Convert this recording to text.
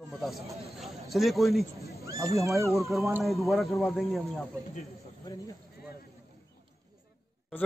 बता सकते हैं। चलिए कोई नहीं, अभी हमारे और करवाना है, दोबारा करवा देंगे हम यहाँ पर।